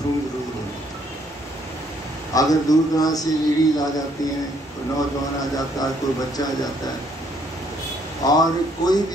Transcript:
जरूर होना। अगर दूर दराज से लेडीज आ जाती हैं, कोई नौजवान आ जाता है, कोई बच्चा आ जाता है और कोई भी।